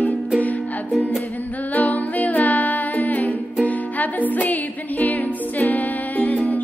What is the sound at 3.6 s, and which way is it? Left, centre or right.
Music, left.